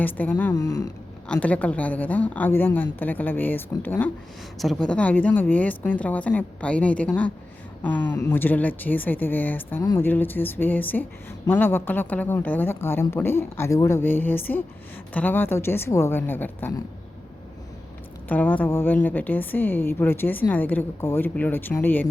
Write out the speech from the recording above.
వేస్తే కన్నా అంత లెక్కలు రాదు కదా. ఆ విధంగా అంత లెక్కలు వేసుకుంటే కన్నా సరిపోతుంది. ఆ విధంగా వేసుకున్న తర్వాత నేను పైన అయితే కన్నా ముజరెల్లా చీజ్ అయితే వేస్తాను. ముజరెల్లా చీజ్ వేసి మళ్ళీ ఒక్కలొక్కలుగా ఉంటుంది కదా కారం పొడి, అది కూడా వేసేసి తర్వాత వచ్చేసి ఓవెన్లో పెడతాను. తర్వాత ఓవెన్లో పెట్టేసి ఇప్పుడు వచ్చేసి నా దగ్గరకు ఒక వైట్ పిల్లోడు వచ్చినాడు.